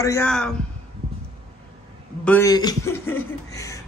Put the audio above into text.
Y'all. But.